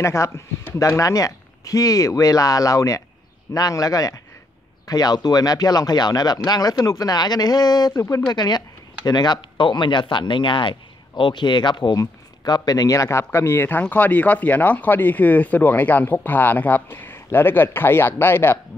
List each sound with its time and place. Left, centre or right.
0.0 s speech: left
12.0 s speech: left